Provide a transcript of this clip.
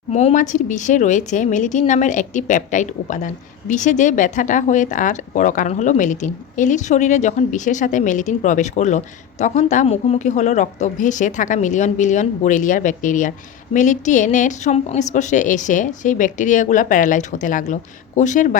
মৌমাছির বিষে রয়েছে মেলিটিন নামের একটি পেপটাইড উপাদান। বিষে যে ব্যথাটা হয়ে তার বড় কারণ হলো মেলিটিন। এলির শরীরে যখন বিষের সাথে মেলিটিন প্রবেশ করলো, তখন তা মুখোমুখি হলো রক্ত ভেসে থাকা মিলিয়ন বিলিয়ন বোরেলিয়ার ব্যাকটেরিয়ার। মেলিটিনের সংস্পর্শে এসে সেই ব্যাকটেরিয়াগুলো প্যারালাইজড হতে লাগলো। কোষের।